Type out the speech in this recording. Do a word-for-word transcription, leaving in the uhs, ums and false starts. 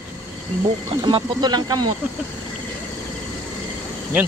Buka, maputol ang kamot. Yun.